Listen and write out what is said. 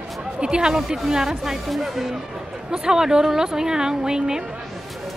Titi halo Titi nia laran sai tun sih. Mas ha'u adoro loos ohin hahán ohin ne'e.